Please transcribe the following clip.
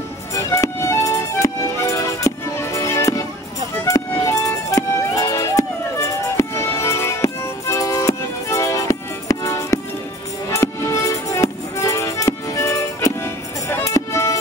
(no speech)